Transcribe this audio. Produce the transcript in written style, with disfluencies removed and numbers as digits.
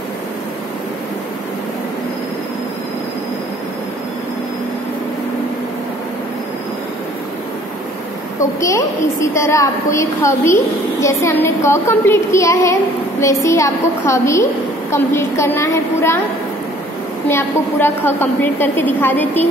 Okay, इसी तरह आपको ये ख भी, जैसे हमने क कंप्लीट किया है वैसे ही आपको ख भी कंप्लीट करना है पूरा। मैं आपको पूरा ख कंप्लीट करके दिखा देती हूँ।